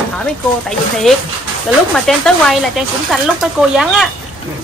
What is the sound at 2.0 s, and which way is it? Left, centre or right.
A woman's voice, centre.